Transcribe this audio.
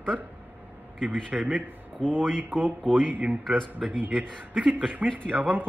के विषय में कोई को कोई इंटरेस्ट नहीं है। देखिए, कश्मीर की आवाम को।